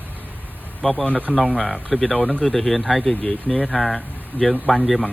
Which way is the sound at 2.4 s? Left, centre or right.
Centre.